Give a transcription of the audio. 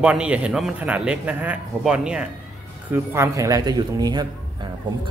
บอลนี่อย่าเห็นว่ามันขนาดเล็กนะฮะหัวบอลเนี่ยคือความแข็งแรงจะอยู่ตรงนี้ครับผม